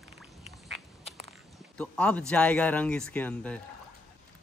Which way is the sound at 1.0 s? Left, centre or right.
Centre.